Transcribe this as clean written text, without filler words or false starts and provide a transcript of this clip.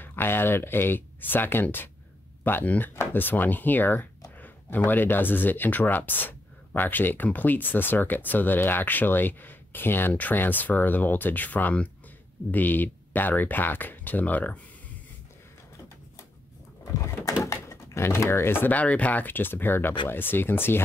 I added a second button, this one here, and what it does is it interrupts, or actually it completes the circuit so that it actually can transfer the voltage from the battery pack to the motor. And here is the battery pack, just a pair of double A's. So you can see